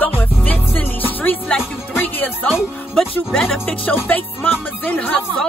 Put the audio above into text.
Throwing fits in these streets like you 3 years old, but you better fix your face, mama's in her zone.